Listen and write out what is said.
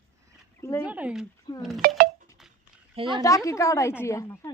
लय टाकी काढायची आहे.